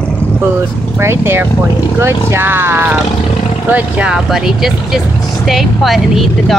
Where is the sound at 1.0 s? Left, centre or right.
Right.